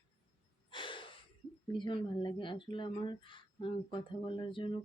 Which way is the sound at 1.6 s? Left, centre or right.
Centre.